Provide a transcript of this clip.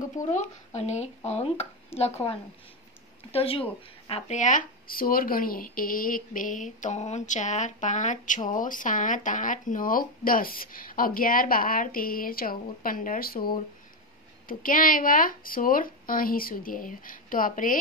પૂરો અને અંક લખવાનો. તો જુઓ, આપણે આ 16 ગણીએ. 1, 2, 3, 4, 5, 6, 7, 8, 9, 10, 11, 12, 13, 14, 15, 16. તો ક્યાં આવ્યા 16? અહીં સુધી આવ્યા. તો આપણે